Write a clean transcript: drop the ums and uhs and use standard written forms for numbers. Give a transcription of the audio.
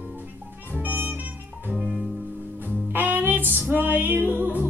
And it's for you.